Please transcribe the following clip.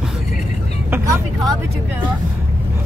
काफी खा भी चुके हो।